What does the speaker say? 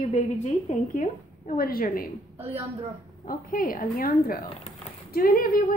You, Baby G, thank you. And what is your name? Alejandro. Okay, Alejandro. Do any of you